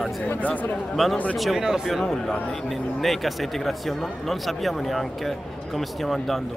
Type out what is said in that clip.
Azienda, ma non ricevo proprio nulla, né cassa integrazione, non sappiamo neanche come stiamo andando.